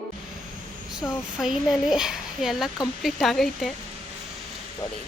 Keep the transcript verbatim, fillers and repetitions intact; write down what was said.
So finally ಎಲ್ಲ complete ಆಗೈತೆ ನೋಡಿ.